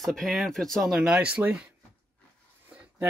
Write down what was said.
The pan fits on there nicely. Now